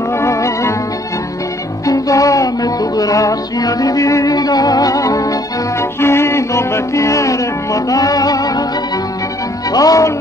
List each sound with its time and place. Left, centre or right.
0.1 s music: left
1.9 s music: left
5.8 s music: left
9.7 s speech: left